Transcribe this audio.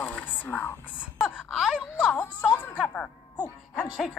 Holy smokes. I love salt and pepper. Oh, and shaker.